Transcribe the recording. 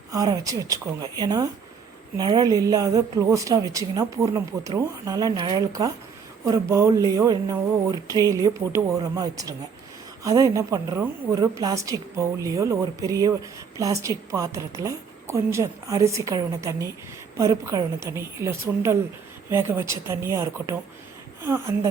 ஆற வச்சு வச்சுக்கோங்க. ஏன்னா நிழல் இல்லாத க்ளோஸ்டாக வச்சிங்கன்னா பூர்ணம் பூத்துரும். அதனால் நிழலுக்காக ஒரு பவுல்லையோ என்னவோ ஒரு ட்ரேலேயோ போட்டு ஓரமாக வச்சுருங்க. அதை என்ன பண்ணுறோம், ஒரு பிளாஸ்டிக் பவுல்லையோ இல்லை ஒரு பெரிய பிளாஸ்டிக் பாத்திரத்தில் கொஞ்சம் அரிசி கழுவின தண்ணி, பருப்பு கழுவின தண்ணி, இல்லை சுண்டல் வேக வச்ச தண்ணியாக இருக்கட்டும், அந்த